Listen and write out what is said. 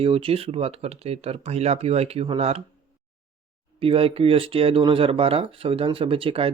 व्हिडिओची सुरुवात करते. तर पहिला PYQ होणार PYQ STI 2012, संविधान सभेचे कायदे.